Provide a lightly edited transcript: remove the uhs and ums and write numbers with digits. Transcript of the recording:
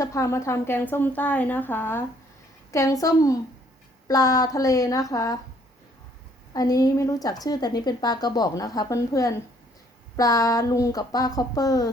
จะพามาทำแกงส้มใต้นะคะ แกงส้ม ปลาทะเลนะคะ อันนี้ไม่รู้จักชื่อแต่นี้เป็นปลากระบอกนะคะเพื่อนๆ ปลาลุงกับป้าคอปเปอร์